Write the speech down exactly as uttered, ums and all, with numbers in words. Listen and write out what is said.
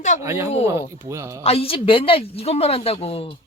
아니, 한 번만. 이거 뭐야? 아, 이 집 맨날 이것만 한다고.